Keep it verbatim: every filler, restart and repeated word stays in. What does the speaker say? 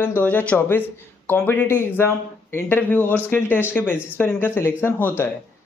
दो हज़ार चौबीस। Competitive exam, interview और स्किल टेस्ट के बेसिस पर इनका सिलेक्शन होता है।